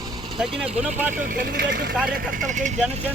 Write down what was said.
తగిన గుణపాఠం తెలుగుదేశం కార్యకర్తలకి, జనసేన.